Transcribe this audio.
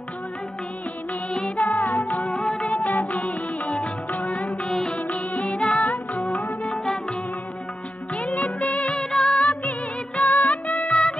तुलसी मीरा सूर कबीर, तुलसी मीरा सूर कबीर, इन तीरों की चोट।